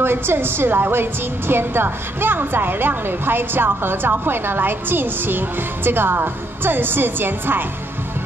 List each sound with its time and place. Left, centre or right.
0.0 s a woman's voice: right